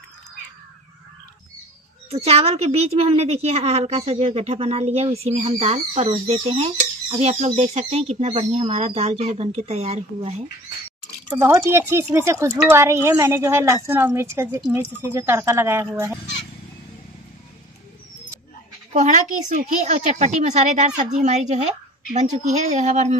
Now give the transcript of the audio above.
तो चावल के बीच में हमने देखिए हल्का सा जो है गड्ढा बना लिया, उसी में हम दाल परोस देते हैं। अभी आप लोग देख सकते हैं कितना बढ़िया हमारा दाल जो है बनके तैयार हुआ है। तो बहुत ही अच्छी इसमें से खुशबू आ रही है। मैंने जो है लहसुन और मिर्च से जो तड़का लगाया हुआ है। कोहड़ा की सूखी और चटपटी मसालेदार सब्जी हमारी जो है बन चुकी है। जो है हम।